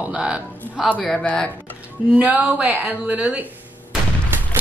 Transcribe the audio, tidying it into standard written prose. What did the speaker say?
Hold up. I'll be right back. No way, I literally.